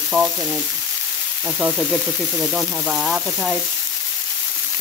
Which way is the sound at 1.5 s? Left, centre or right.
Centre.